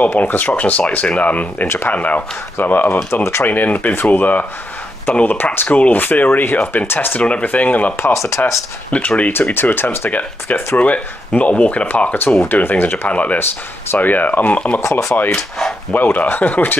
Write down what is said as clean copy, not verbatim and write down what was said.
On construction sites in Japan now, because I've done the training, been through done all the practical, all the theory, I've been tested on everything, and I've passed the test. Literally, it took me 2 attempts to get through it. Not a walk in a park at all doing things in Japan like this. So yeah, I'm a qualified welder, which